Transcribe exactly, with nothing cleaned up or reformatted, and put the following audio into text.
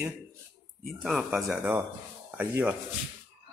Então, rapaziada, ó. Aí, ó.